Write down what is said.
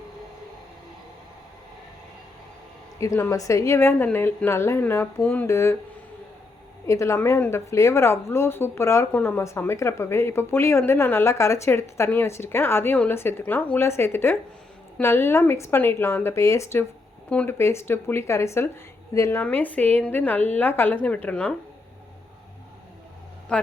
இது நம்ம செய்யவே அந்த நல்லெண்ணெய், பூண்டு இதெல்லாமே அந்த ஃப்ளேவர் அவ்வளோ சூப்பராக இருக்கும் நம்ம சமைக்கிறப்பவே. இப்போ புளி வந்து நான் நல்லா கரைச்சி எடுத்து தனியாக வச்சுருக்கேன், அதையும் உள்ளே சேர்த்துக்கலாம். உள்ளே சேர்த்துட்டு நல்லா மிக்ஸ் பண்ணிடலாம். அந்த பேஸ்ட்டு, பூண்டு பேஸ்ட்டு, புளி கரைசல் இது எல்லாமே சேர்ந்து நல்லா கலந்து விட்டுறலாம்.